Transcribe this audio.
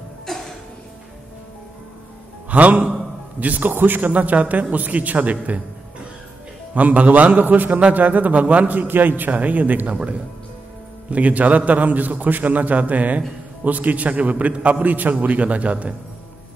हम जिसको खुश करना चाहते हैं उसकी इच्छा देखते हैं। हम भगवान को खुश करना चाहते हैं तो भगवान की क्या इच्छा है ये देखना पड़ेगा। लेकिन ज़्यादातर हम जिसको खुश करना चाहते हैं उसकी इच्छा के विपरीत अपनी इच्छा को पूरी करना चाहते हैं।